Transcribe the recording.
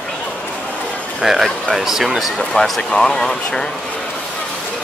I assume this is a plastic model, I'm sure.